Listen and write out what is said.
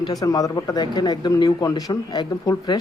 ইন্টারেস্টের মাদারবোর্ডটা দেখেন, একদম নিউ কন্ডিশন, একদম ফুল ফ্রেশ।